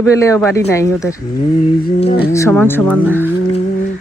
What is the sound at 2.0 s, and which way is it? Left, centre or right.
Speech, left.